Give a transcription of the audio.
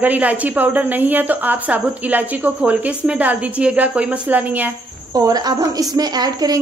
अगर इलायची पाउडर नहीं है तो आप साबुत इलायची को खोल के इसमें डाल दीजिएगा, कोई मसला नहीं है। और अब हम इसमें ऐड करेंगे।